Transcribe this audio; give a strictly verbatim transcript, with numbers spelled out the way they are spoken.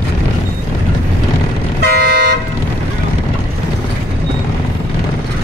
(no speech)